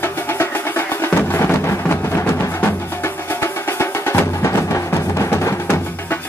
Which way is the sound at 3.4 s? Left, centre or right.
Left.